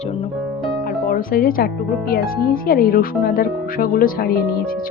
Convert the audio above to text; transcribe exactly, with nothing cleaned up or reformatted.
জন্য। আর বড় সাইজে চার টুকরো পেঁয়াজ নিয়েছি আর এই রসুন আদার খোসাগুলো ছাড়িয়ে নিয়েছি।